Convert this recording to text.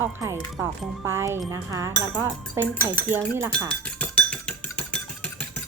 เอาไข่ตอกลงไปนะคะ แล้วก็เป็นไข่เจียวนี่แหละค่ะ